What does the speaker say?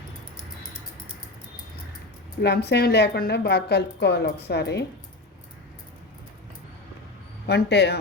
Lumps ఏమి లేకుండా బాగా కలుపుకోవాలి ఒకసారి.